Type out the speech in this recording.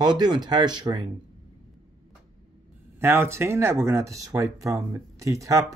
I'll do entire screen. Now it's saying that we're going to have to swipe from the top